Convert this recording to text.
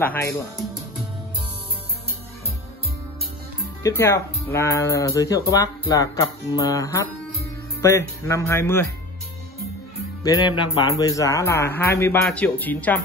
Là hay luôn. Tiếp theo là giới thiệu các bác là cặp HP 520. Bên em đang bán với giá là 23.900.000.